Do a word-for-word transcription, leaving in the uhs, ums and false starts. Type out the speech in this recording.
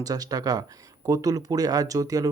পঞ্চাশ টাকা। কোতুলপুরে আজ জ্যোতি আলুর।